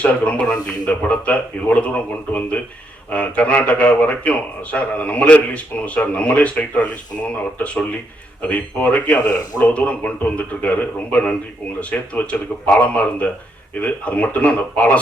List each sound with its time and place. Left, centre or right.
0.0 s a man's voice: centre
8.4 s a man's voice: centre